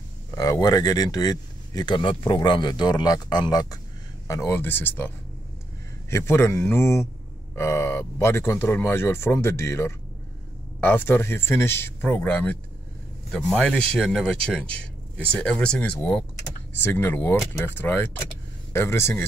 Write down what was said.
Where I get into it, he cannot program the door lock, unlock, and all this stuff. He put a new body control module from the dealer. After he finished program it, the mileage here never change. He said everything is work, signal work, left, right, everything is.